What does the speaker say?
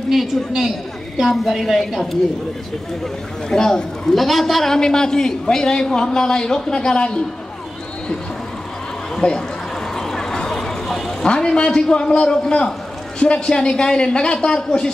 चुट्ने काम गरिरहेका थिए र लगातार हामीमाथि भइरहेको हमलालाई रोक्नका लागि हामी माथिको हमला रोक्न सुरक्षा निकायले लगातार कोसिस।